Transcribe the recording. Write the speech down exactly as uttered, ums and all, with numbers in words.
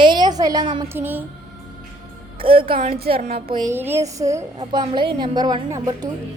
Areas എല്ലാം നമുക്കിനി ക- കാണിച്ചു തരണം. അപ്പോൾ ഏരിയാസ്, അപ്പോൾ നമ്മൾ number one, number two.